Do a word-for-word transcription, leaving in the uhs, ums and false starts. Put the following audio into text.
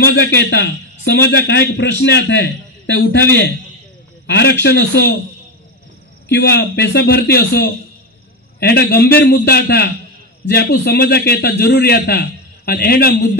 समाजा कहता समाजा काय प्रश्न है ते उठावीए. आरक्षण असो किंवा पेसा भरती असो, एडा गंभीर मुद्दा था जे आपू समाजा कहता जरूरी था आणि एडा मुद्दा.